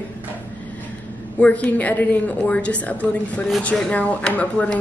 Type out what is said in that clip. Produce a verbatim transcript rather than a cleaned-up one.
Working, editing, or just uploading footage. Right now I'm uploading.